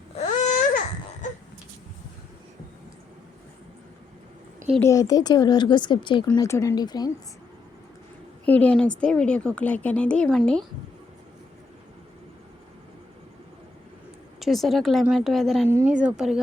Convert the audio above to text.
Video అయితే చివరి వరకు స్కిప్ చేయకుండా చూడండి ఫ్రెండ్స్. వీడియో నచ్చితే వీడియోకి ఒక లైక్ అనేది ఇవ్వండి. చూసారా, క్లైమేట్ వెదర్ అన్నీ సూపర్గా.